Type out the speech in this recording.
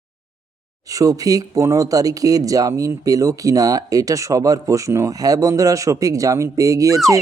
শফিক 15 তারিখে জামিন পেল কিনা এটা সবার প্রশ্ন। হ্যাঁ বন্ধুরা, শফিক জামিন পেয়ে গিয়েছে।